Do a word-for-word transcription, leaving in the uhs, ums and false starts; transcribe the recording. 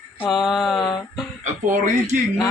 ആ. പുറകേക്ക്.